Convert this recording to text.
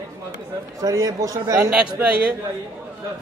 Sir ये poster पे आइए। सर नेक्स्ट पे आइए।